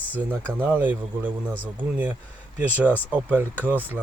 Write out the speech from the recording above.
Na kanale i w ogóle u nas ogólnie. Pierwszy raz Opel Crossland.